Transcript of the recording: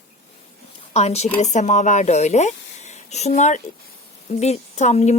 Aynı şekilde semaver de öyle. Şunlar bir tam limon.